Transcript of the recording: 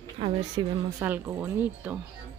A ver si vemos algo bonito.